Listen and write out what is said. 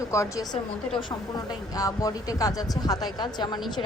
গর্জিয়াসের মধ্যে, এটাও সম্পূর্ণটাই বডিতে কাজ আছে, হাতায় কাজ, জামার নিচে।